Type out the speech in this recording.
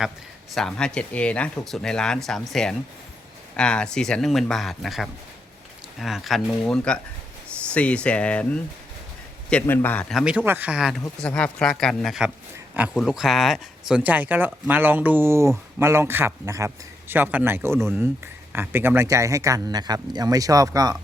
ครับ 357A นะ ถูกสุดในร้าน 300,000 410,000 บาทนะครับ คันนู้นก็ 470,000 บาทนะครับมีทุกราคาทุกสภาพคละกันนะครับคุณลูกค้าสนใจก็มาลองดูมาลองขับนะครับ ชอบคันไหนก็อุดหนุนเป็นกำลังใจให้กันนะครับ ยังไม่ชอบก็